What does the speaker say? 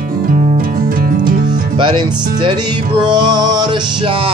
But instead he brought a shark.